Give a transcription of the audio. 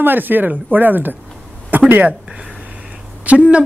மாதிரி சீரல் ஓடாதுட்டேன் முடியாது. சின்ன.